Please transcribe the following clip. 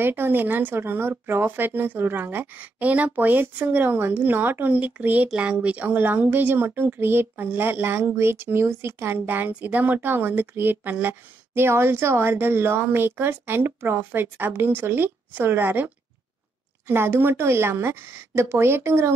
பொயட்டை வந்து என்னன்னு சொல்கிறாங்கன்னா ஒரு ப்ராஃபட்னு சொல்கிறாங்க. ஏன்னா பொயட்ஸுங்கிறவங்க வந்து not only create language, அவங்க லாங்குவேஜை மட்டும் க்ரியேட் பண்ணல, language, music and dance இதை மட்டும் அவங்க வந்து க்ரியேட் பண்ணல. They also are the law makers and prophets அப்படின்னு சொல்லி சொல்கிறாரு. அண்ட் அது மட்டும் இல்லாமல் இந்த பொயட்டுங்கிறவங்க.